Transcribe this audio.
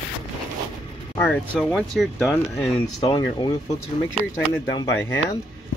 Alright, so once you're done installing your oil filter, make sure you tighten it down by hand.